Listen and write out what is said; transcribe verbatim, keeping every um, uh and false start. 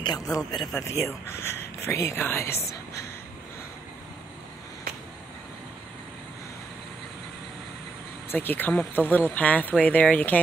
Get a little bit of a view for you guys. It's like you come up the little pathway there. You can't